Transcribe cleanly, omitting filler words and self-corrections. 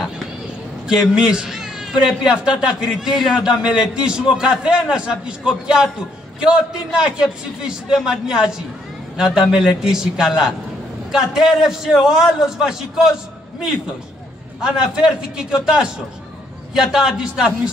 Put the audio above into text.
Και εμείς πρέπει αυτά τα κριτήρια να τα μελετήσουμε ο καθένας από τη σκοπιά του και ό,τι να είχε ψηφίσει δεν μας νοιάζει, να τα μελετήσει καλά. Κατέρευσε ο άλλος βασικός μύθος. Αναφέρθηκε και ο Τάσος για τα αντισταθμιστικά.